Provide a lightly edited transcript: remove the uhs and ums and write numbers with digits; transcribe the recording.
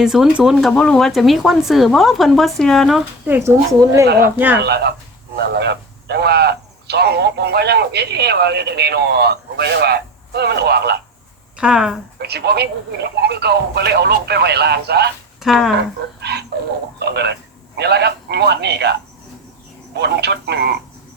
00ก็บ่รู้ว่าจะมีคนซื้อบ่เพิ่นบ่เชื่อเนาะเลข00เลขออกยาก นั่นแหละครับนั่นแหละครับยังว่า26ผมก็ยังเอ๊ะว่าจะได้นอผมก็ยังว่าเออมันออกล่ะ ค่ะ ก็สิบ่มีผู้ซื้อผมคือเก่าผมก็เลยเอาลงไปไว้ล่างซะ ค่ะ เอาก็เลยนี่แหละครับงวดนี้ก็บนชุดหนึ่ง